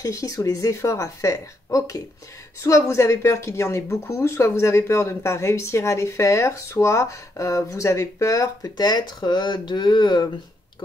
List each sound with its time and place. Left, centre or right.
0.0 s speech: left